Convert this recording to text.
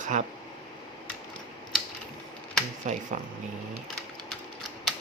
ครับ นี่ไฟฝั่งนี้